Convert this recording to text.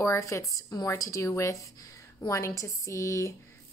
Or if it's more to do with wanting to see